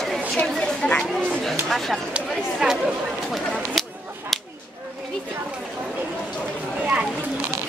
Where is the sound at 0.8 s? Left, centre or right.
Left.